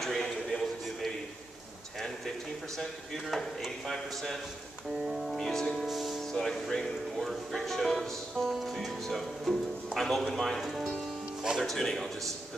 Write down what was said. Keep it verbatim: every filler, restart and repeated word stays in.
Dream to be able to do maybe ten, fifteen percent computer, eighty-five percent music, so that I can bring more great shows to you. So I'm open-minded. While they're tuning, I'll just put